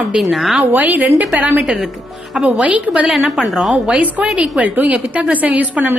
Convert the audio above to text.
அப்படின்னா y ரெண்டு parameter இருக்கு. அப்ப yக்கு பதிலா என்ன பண்றோம்? Y square equal to, இங்க பித்தாகரஸ் யூஸ் பண்ண.